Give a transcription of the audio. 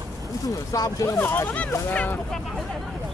咁通常三張都冇價錢㗎啦。